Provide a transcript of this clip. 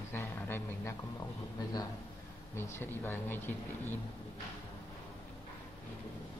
Ra ở đây mình đã có mẫu rồi, bây giờ mình sẽ đi vào ngay chi tiết in.